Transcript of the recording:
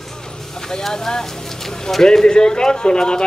20 seconds, wala na.